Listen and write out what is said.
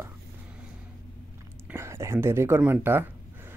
এখান থেকে রিকোয়ারমেন্টটা।